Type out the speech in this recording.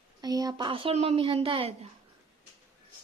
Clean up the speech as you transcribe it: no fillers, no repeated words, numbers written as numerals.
અહીંયા પાછળ મમ્મી હંધાયા હતા.